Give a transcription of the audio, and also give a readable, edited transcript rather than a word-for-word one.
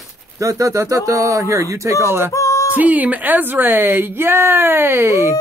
Da, da, da, da, da. Here, you take all that. Team Ezray, yay!